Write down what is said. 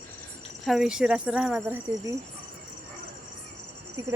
हवेशीर असं राहणार राहते ती. तिकडे.